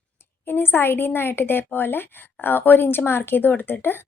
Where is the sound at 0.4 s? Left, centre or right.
Left.